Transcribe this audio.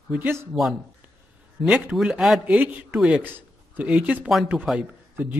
which is 1. Next we will add h to x. So h is 0.25. So